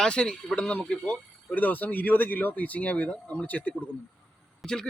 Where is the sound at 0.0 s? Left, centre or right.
Centre.